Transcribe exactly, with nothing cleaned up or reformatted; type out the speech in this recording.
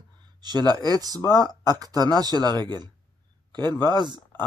של האצבע הקטנה של הרגל, כן? ואז.